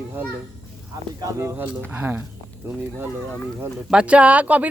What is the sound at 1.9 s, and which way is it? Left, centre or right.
Speech, right.